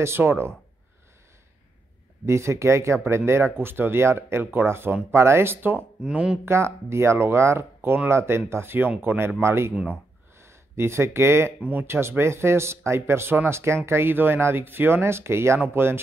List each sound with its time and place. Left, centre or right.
0.0 s speech: right
2.2 s speech: right
6.0 s speech: centre
6.4 s speech: right